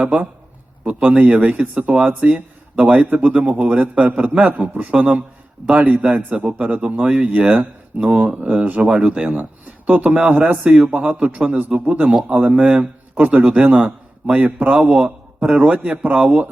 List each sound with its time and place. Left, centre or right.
0.9 s a man's voice: right